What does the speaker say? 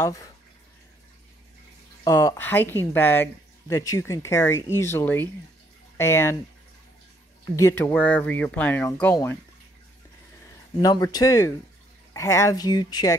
A hiking bag that you can carry easily and get to wherever you're planning on going. Number two, have you checked